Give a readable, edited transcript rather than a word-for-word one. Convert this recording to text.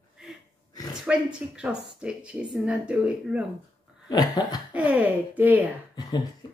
20 cross stitches and I do it wrong. Hey dear.